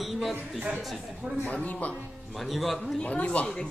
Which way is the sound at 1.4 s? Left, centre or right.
Left.